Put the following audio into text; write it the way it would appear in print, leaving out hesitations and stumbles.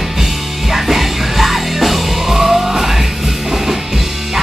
Just end your life in the war.